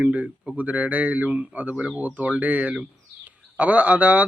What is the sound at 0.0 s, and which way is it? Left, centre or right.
A man's voice, right.